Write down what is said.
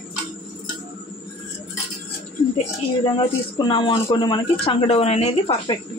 అంతే, ఈ విధంగా తీసుకున్నాము అనుకోండి, మనకి చంక డౌన్ అనేది పర్ఫెక్ట్గా.